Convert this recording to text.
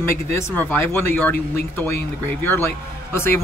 Make this and revive one that you already linked away in the graveyard. Like, let's say